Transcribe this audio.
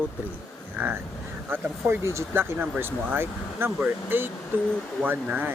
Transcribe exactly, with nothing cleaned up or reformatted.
three. Yan. At ang four-digit lucky numbers mo ay number eight two one nine.